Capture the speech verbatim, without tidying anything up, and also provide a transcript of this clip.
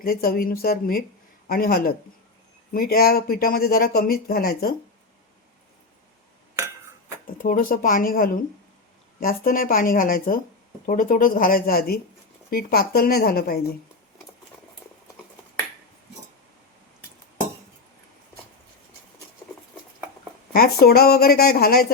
चवीनुसार मीठ आणि हळद. मीठ या पिठामध्ये जरा कमीच घालायचं. तर थोडंसं पाणी घालून, जास्त नाही पाणी घालायचं, थोडं थोडंच घालायचं आधी. पीठ पातळ नाही झालं पाहिजे. ह्यात सोडा वगैरे काय घालायचं.